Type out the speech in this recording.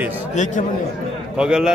2 million. Qolganlar.